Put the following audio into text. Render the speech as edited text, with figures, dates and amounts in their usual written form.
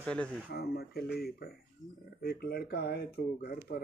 पहले से ही? हाँ, हम अकेले ही। एक लड़का है तो घर पर।